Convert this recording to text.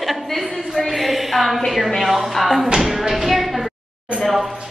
This is where you guys get your mail. You're right here, number in the middle.